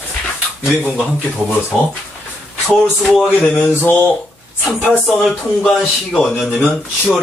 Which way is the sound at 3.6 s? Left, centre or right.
Left.